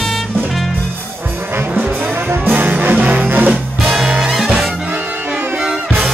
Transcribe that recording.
(no speech)